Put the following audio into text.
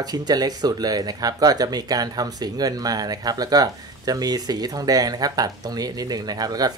ชิ้นจะเล็กสุดเลยนะครับก็จะมีการทำสีเงินมานะครับแล้วก็จะมีสีทองแดงนะครับตัดตรงนี้นิดนึงนะครับแล้วก็